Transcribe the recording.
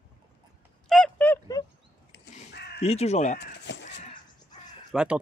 Il est toujours là. Attends.